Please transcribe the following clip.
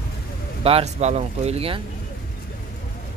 Bars balon qo'yilgan.